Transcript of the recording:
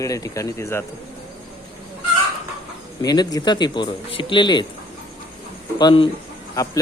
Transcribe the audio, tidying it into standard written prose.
वेगवेगळ्या ठिकाणी ते जातं. मेहनत घेतात हे पोरं, शिकलेले आहेत, पण आपल्या.